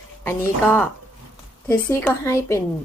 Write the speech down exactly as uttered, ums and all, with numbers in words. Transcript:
อันนี้ก็ เทซี่ก็ให้เป็น